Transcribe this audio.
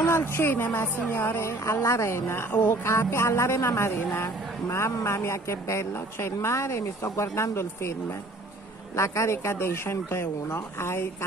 Sono al cinema, signore, all'Arena, o capi, all'Arena Marina. Mamma mia che bello, c'è il mare, mi sto guardando il film. La carica dei 101, ai.